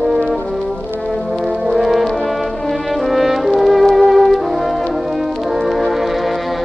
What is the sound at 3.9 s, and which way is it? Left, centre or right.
Music, centre.